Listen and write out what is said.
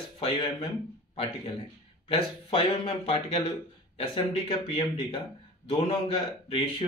5 mm particle है। Plus 5 mm particle SMD का PMD का दोनों का रेशियो।